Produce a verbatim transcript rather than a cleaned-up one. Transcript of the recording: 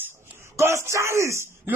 Coscharis.